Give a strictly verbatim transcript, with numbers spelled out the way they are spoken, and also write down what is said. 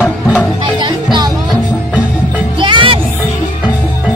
I don't follow. Yes.